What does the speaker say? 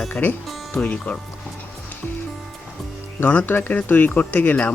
আকারে তৈরি করব। ধনাত্মক আকারে তৈরি করতে গেলে।